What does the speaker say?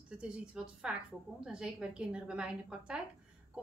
Het is iets wat vaak voorkomt en zeker bij de kinderen bij mij in de praktijk.